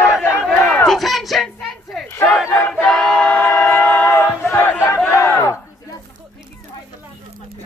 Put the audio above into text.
Detention centres! Shut them down! Shut them down!